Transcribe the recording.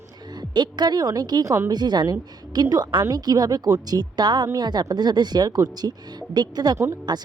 Egg কারি অনেকেই কম বেশি জানেন, কিন্তু আমি কিভাবে করছি তা আমি আজ আপনাদের সাথে শেয়ার করছি। দেখতে থাকুন, আশা।